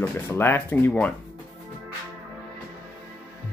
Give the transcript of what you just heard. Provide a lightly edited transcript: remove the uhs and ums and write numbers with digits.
Look, that's the last thing you want.